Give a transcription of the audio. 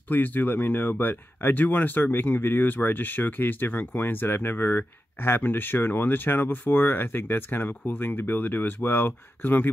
Please do let me know. But I do want to start making videos where I just showcase different coins that I've never happened to show on the channel before. I think that's kind of a cool thing to be able to do as well, because when people